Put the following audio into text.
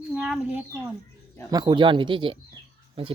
งามอีเลียดก่อน มาขูดย้อนพี่ติเจ มันสิ